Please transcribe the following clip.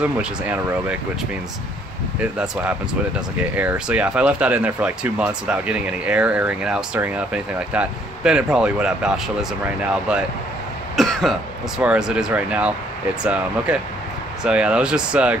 Which is anaerobic, which means that's what happens when it doesn't get air. So yeah, if I left that in there for like 2 months without getting any air, airing it out, stirring it up, anything like that, then it probably would have botulism right now. But as far as it is right now, it's okay. So yeah, that was just a